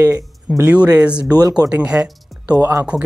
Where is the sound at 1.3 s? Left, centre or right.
Right.